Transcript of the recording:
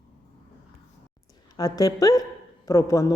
А тепер пропоную.